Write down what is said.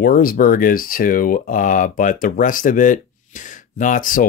Wurzburg is too, but the rest of it, not so